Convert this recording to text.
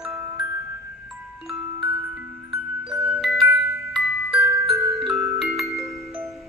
(no speech)